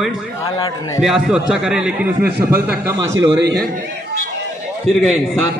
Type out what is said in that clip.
प्रयास तो अच्छा करें लेकिन उसमें सफलता कम हासिल हो रही है। फिर गए 7।